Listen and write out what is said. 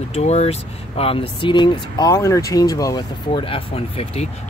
The doors, the seating is all interchangeable with the Ford F-150.